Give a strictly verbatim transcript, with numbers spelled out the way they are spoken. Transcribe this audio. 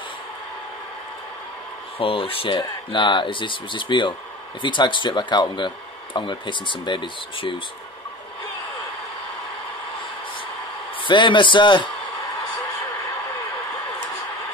Holy shit. Nah, is this, is this real? If he tags straight back out, I'm gonna, I'm gonna piss in some baby's shoes. Famouser!